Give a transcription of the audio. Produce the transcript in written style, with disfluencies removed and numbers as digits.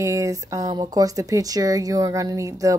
Is of course the picture. You are going to need the